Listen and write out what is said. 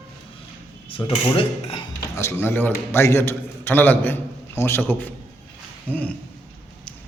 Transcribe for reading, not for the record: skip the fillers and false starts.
Sweater পরে আসলাম, নাহলে আবার বাইকে ঠান্ডা লাগবে, সমস্যা খুব।